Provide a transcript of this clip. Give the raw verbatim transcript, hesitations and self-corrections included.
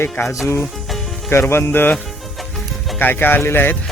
काजू, करवंद काय काय आलेले आहेत.